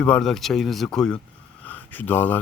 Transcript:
Bir bardak çayınızı koyun. Şu dağlar.